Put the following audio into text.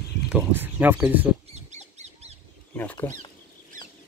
Томас. Мявка, иди сюда. Мявка.